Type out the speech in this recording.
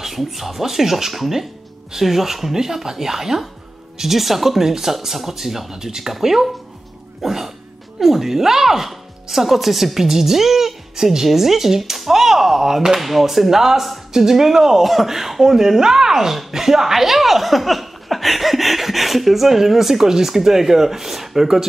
Ça va, c'est George Clooney. C'est George Clooney, il n'y a rien. Je dis 50, mais 50, c'est Leonardo DiCaprio. On est large. 50, c'est P. Diddy, c'est Jay-Z. Tu dis, oh, mais non, c'est Nas. Tu dis, mais non, on est large, il n'y a rien. Et ça, j'ai vu aussi quand je discutais avec, quand tu